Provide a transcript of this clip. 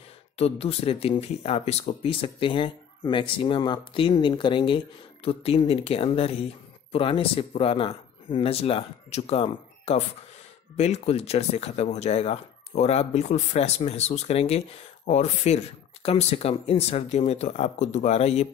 तो दूसरे दिन भी आप इसको पी सकते हैं। मैक्सिमम आप 3 दिन करेंगे तो 3 दिन के अंदर ही पुराने से पुराना नज़ला, जुकाम, कफ बिल्कुल जड़ से ख़त्म हो जाएगा और आप बिल्कुल फ्रेश महसूस करेंगे। और फिर कम से कम इन सर्दियों में तो आपको दोबारा ये।